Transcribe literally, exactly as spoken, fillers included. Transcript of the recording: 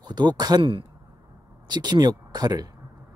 고독한 지킴이 역할을.